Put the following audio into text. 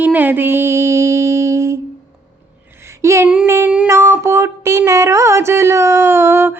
ఎన్నెన్నో పుట్టిన రోజులు.